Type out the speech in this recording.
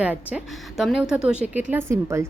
જ છે. તમને એવું થતું હશે કેટલા સિમ્પલ.